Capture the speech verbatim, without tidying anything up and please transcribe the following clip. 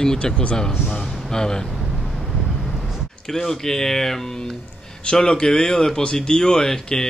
Muchas cosas va, va a haber. Creo que mm, yo lo que veo de positivo es que